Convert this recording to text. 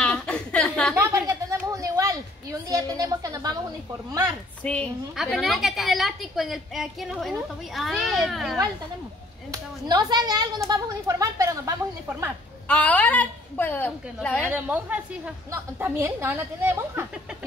No, porque tenemos uno igual. Y un día tenemos que nos vamos a uniformar. Sí. Ah, pero no es que tiene elástico aquí en los tobillos. Ah. Sí, igual tenemos. No sé de algo nos vamos a uniformar, pero nos vamos a uniformar. Ahora, bueno, aunque no sea de monjas, hija. No, también, no la tiene de monja.